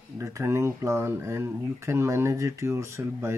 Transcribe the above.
the training plan, and you can manage it yourself by